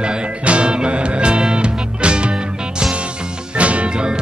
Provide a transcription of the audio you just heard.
I come.